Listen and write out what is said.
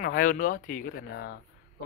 Nào hay hơn nữa thì có thể là.